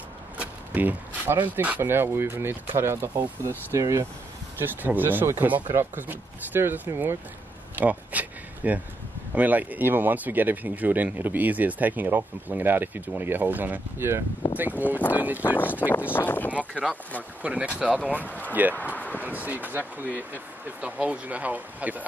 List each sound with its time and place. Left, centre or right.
0.4 s a sound: right
1.8 s speech: right
4.6 s speech: right
7.7 s a sound: centre
9.3 s speech: right
15.4 s speech: left
17.4 s speech: centre
18.9 s a sound: left
19.2 s speech: right